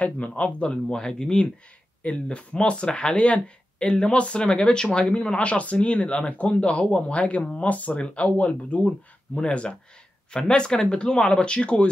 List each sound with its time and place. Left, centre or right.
0.3 s speech: left